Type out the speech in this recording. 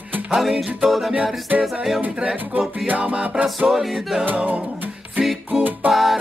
Além de toda a minha tristeza, eu me entrego corpo e alma pra solidão. Fico parado.